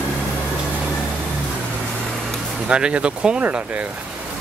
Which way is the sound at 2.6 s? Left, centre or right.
Centre.